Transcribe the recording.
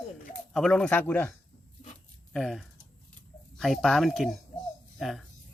เอาไปลงลงสากูเด้อ เออ ให้ปลามันกิน เออ